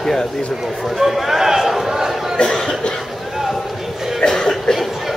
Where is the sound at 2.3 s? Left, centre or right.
Left.